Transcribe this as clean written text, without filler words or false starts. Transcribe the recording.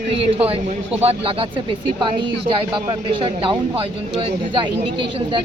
Create হয়, ক'ৰবাত লাগাতছে বেছি পানী যায় বা প্ৰেছাৰ ডাউন হয়, যোনটোৱে these are indications that.